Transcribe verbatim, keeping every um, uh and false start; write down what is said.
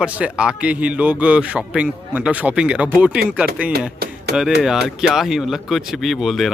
पर से आके ही लोग शॉपिंग, मतलब शॉपिंग कह रहा हूँ, बोटिंग करते ही हैं। अरे यार क्या ही मतलब कुछ भी बोल दे रहा।